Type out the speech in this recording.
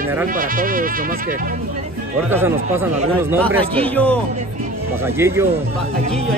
General para todos, nomás que ahorita se nos pasan algunos nombres. Bajayillo. Bajayillo. Bajayillo.